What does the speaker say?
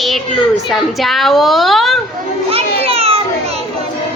એટલું સમજાવો. એટલે.